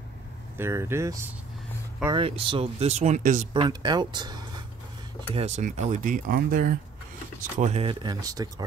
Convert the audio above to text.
There it is. Alright, so this one is burnt out. It has an LED on there. Let's go ahead and stick our